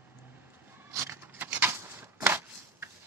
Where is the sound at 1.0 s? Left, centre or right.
Right.